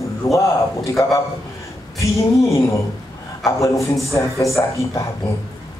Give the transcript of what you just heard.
Lwa pou te kapab pini nou apre nou fin fè sa ki pa bon.